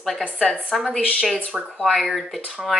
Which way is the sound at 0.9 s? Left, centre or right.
Left.